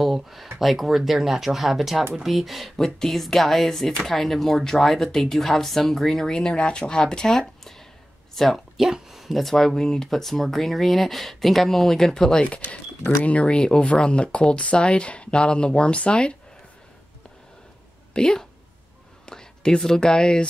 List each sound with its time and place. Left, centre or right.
0.0 s speech: centre
8.7 s speech: centre
12.4 s speech: left
18.1 s speech: centre